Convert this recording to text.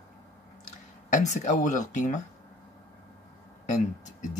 امسك أول القيمة int.